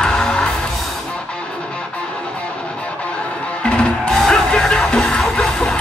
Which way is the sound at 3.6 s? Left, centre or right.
Centre.